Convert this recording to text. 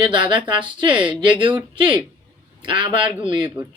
দাদা কাশছে, জেগে উঠছি, আবার ঘুমিয়ে পড়ছি।